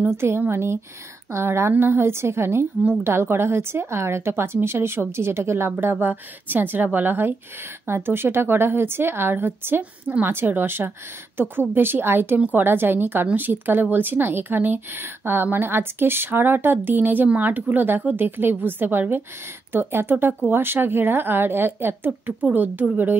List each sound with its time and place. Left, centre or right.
0.5 s a woman's voice: right
1.7 s a woman's voice: right
5.7 s a woman's voice: right